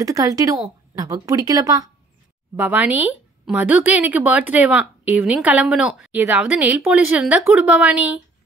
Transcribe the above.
எடுத்து கழட்டிடுவோம், நமக்கு பிடிக்கலப்பா. பவானி, மதுக்கு இன்னைக்கு பர்த்டேவா, ஈவினிங் கிளம்பணும். ஏதாவது நெயில் பாலிஷ் இருந்தா குடு பவானி.